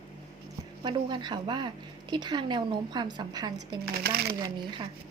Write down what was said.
มาดูกันค่ะว่าทิศทางแนวโน้มความสัมพันธ์จะเป็นไงบ้างในเดือนนี้ค่ะ